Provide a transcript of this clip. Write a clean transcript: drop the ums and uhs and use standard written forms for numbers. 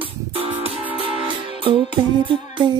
Oh baby, baby.